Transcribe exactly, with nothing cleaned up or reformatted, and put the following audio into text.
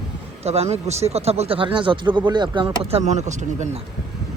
তবে আমি গুছিয়ে কথা বলতে পারি না, যতটুকু বলি আপনি আমার কথা মনে কষ্ট নেবেন না।